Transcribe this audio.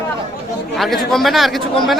আর কিছু কমবে না? আর কিছু কমবে না?